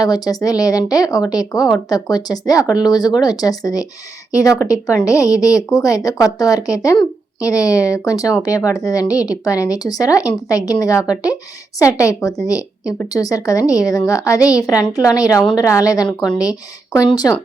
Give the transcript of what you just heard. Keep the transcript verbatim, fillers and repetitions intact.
వచ్చేస్తుంది, లేదంటే ఒకటి ఎక్కువ ఒకటి తక్కువ వచ్చేస్తుంది, అక్కడ లూజ్ కూడా వచ్చేస్తుంది. ఇది ఒక టిప్ అండి. ఇది ఎక్కువగా అయితే కొత్త వారికి అయితే ఇది కొంచెం ఉపయోగపడుతుందండి ఈ టిప్ అనేది. చూసారా, ఇంత తగ్గింది కాబట్టి సెట్ అయిపోతుంది. ఇప్పుడు చూసారు కదండి ఈ విధంగా. అదే ఈ ఫ్రంట్లోనే ఈ రౌండ్ రాలేదనుకోండి, కొంచెం.